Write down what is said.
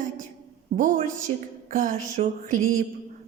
Борщик, кашу, хліб.